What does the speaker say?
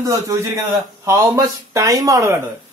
ചോദിച്ചിരിക്കുന്നത്? How much time ആണ് വേണ്ടത്.